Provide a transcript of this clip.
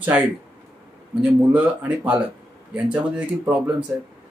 Child म्हणजे मुलं आणि पालक यांच्यामध्ये देखील प्रॉब्लेम्स आहेत.